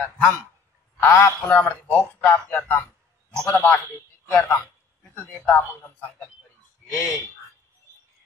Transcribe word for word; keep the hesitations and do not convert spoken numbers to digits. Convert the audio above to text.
आप पुनरामृत मोक्ष प्राप्त्यर्थम भगवत वासुदेव प्रीत्यर्थम पितृदेवता पूजनं संकल्प करिष्ये।